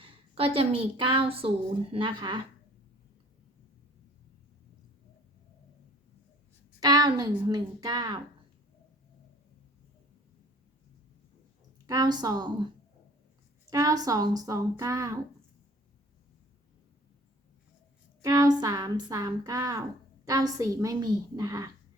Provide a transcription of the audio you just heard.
ก็จะมี 90 นะคะ 9119 92 9229 9339 94 ไม่มีนะคะ